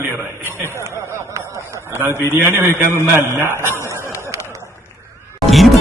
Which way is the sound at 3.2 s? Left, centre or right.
Right.